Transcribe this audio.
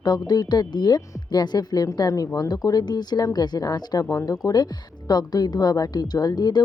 টক দইটা দিয়ে গ্যাসের ফ্লেমটা আমি বন্ধ করে দিয়েছিলাম। গ্যাসের আঁচটা বন্ধ করে টক দই ধোয়া বাটির জল দিয়ে দেবো।